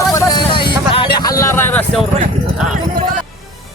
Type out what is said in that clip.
गाडी हलणार नाही रस्त्यावर.